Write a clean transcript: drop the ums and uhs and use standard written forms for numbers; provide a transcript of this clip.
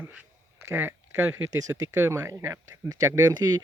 แค่ก็คือติดสติกเกอร์ใหม่นะครับจากเดิมที่